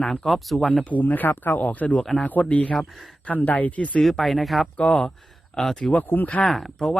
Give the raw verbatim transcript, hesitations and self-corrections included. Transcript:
นามกอล์ฟสุวรรณภูมินะครับ เข้าออกสะดวกอนาคตดีครับ ท่านใดที่ซื้อไปนะครับ ก็เอ่อถือว่าคุ้มค่าเพราะว่า